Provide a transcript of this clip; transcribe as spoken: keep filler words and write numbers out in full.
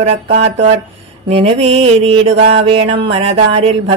ഉറക്കാത്തോർ നിനവീറിയിടുക വേണം മനതാരിൽ.